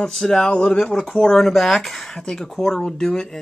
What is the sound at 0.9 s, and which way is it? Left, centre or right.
Speech, centre.